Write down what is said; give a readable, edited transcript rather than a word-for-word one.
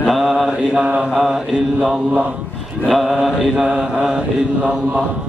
La ilahe illallah, La ilahe illallah.